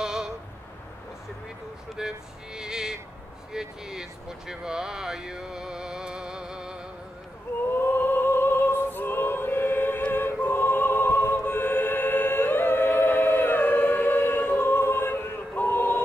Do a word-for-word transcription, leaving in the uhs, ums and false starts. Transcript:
Оселю й душу, де всі святі спочивають. Господи, помилуй.